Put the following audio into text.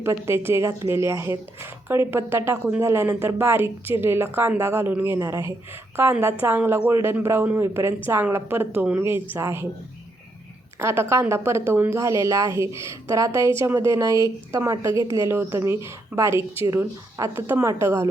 पत्त्याचे घातलेले आहेत. कढीपत्ता टाकून झाल्यानंतर बारीक चिरलेला कांदा घालून घेणार आहे. कांदा चांगला गोल्डन ब्राऊन होईपर्यंत चांगला परतवून घ्यायचा आहे. आता कांदा परतवून झालेला आहे. तर आता याच्यामध्ये ना एक टमाटं घेतलेलं होतं मी बारीक चिरून, आता टमाटं घालून.